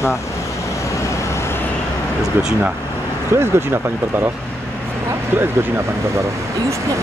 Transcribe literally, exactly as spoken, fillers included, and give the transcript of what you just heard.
Jest godzina. Która jest godzina, Pani Barbaro? Która jest godzina, Pani Barbaro? Już.